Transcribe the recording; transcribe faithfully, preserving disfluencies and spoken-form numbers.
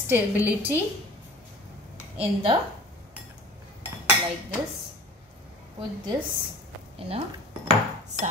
Stability in the, like this. Put this in a side.